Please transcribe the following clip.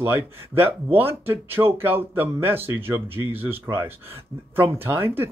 Life that want to choke out the message of Jesus Christ. From time to